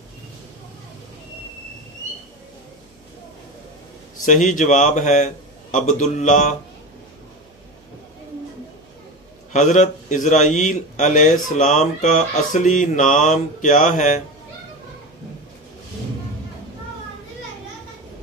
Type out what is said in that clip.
सही जवाब है अब्दुल्ला। हज़रत इज़राइल अलैहिस्सलाम का असली नाम क्या है?